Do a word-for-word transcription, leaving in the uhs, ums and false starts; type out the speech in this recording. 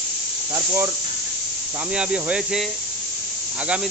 তারপর কামিয়াবি হয়েছে। আগামী।